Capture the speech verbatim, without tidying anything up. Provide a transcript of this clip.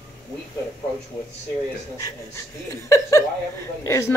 We could approach with seriousness and speed. So why everybody There's